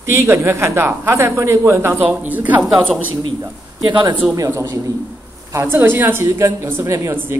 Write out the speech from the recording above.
第一个你会看到它在分裂过程当中你是看不到中心粒的，因为高等植物没有中心粒。好，这个现象其实跟有丝分裂没有直接。